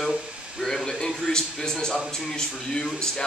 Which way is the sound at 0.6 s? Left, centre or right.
Centre.